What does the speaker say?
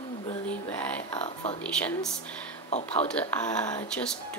Really wear foundations or powder. I just